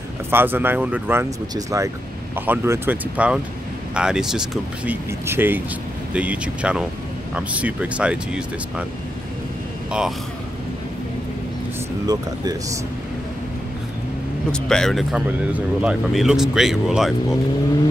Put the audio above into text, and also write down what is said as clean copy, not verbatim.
1,900 rands, which is like £120, and it's just completely changed the YouTube channel. I'm super excited to use this, man. Oh, just look at this. Looks better in the camera than it does in real life. I mean, it looks great in real life, but.